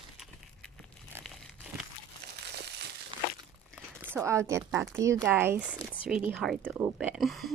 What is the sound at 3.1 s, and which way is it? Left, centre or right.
Crumpling, right.